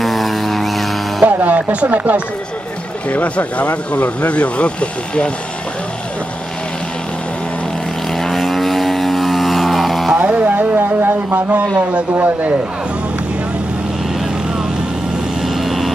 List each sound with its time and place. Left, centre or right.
0.0 s music: centre
1.2 s a man's voice: right
3.1 s speech: left
8.2 s vehicle: centre
10.1 s a sound: right
10.4 s music: right
11.3 s a man's voice: right
15.4 s vehicle: centre